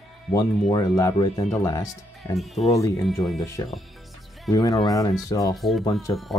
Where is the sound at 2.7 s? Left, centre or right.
Centre.